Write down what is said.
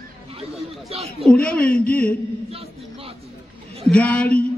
Uria wingi ngari.